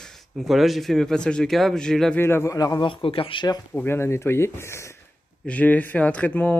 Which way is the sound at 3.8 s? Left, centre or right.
Left.